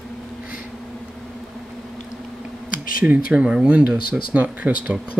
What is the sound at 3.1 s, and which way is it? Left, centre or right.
Speech, centre.